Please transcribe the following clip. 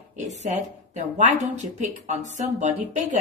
It said, "Then why don't you pick on somebody bigger?"